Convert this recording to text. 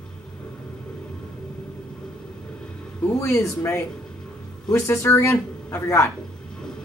Who is May? Who is sister again? I forgot.